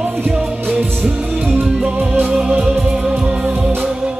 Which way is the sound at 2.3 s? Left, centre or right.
Right.